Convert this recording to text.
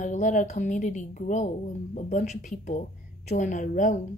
Let our community grow and a bunch of people join our realm.